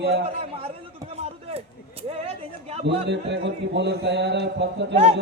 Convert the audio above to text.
दोन ट्रॅकवरती बॉलर तयार आहे. पंचाच्या.